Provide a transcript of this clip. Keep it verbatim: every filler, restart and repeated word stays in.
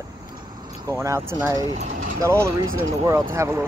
Going out tonight. Got all the reason in the world to have a little